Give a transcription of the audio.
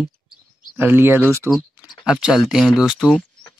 कर लिया दोस्तों। अब चलते हैं दोस्तों।